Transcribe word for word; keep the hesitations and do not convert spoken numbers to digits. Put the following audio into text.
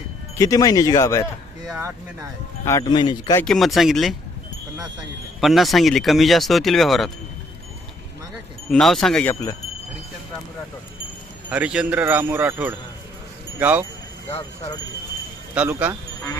किती महिन्याची गाभ आहे आता? ते आठ महिने आहे. आठ महिन्याची. काय किंमत सांगितली? पन्नास सांगितले. पन्नास सांगितली. कमी जास्त होतील व्यवहारात. मागा की. नाव सांगा की आपलं. हरिश्चंद्र रामू राठोड. हरिचंद्र रामू राठोड. गाव? गाव सारोटी. तालुका?